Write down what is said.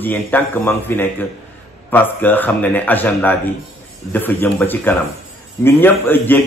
Jigéen tànk maa ngi fi nekk, parce que xam nga ne agenda bi dafa jëm ba ci kanam. Ñun ñëpp jégg.